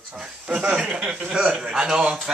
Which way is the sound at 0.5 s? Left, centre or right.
Right.